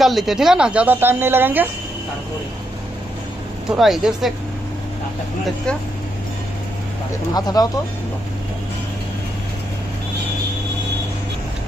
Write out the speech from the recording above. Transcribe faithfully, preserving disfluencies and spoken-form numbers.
निकाल लेते हैं, ठीक है ना, ज़्यादा टाइम नहीं लगाएंगे। थोड़ा इधर से देखते हैं, हाथ हटाओ तो।